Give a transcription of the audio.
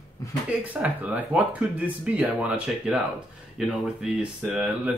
Exactly. Like, what could this be? I want to check it out. You know, with these,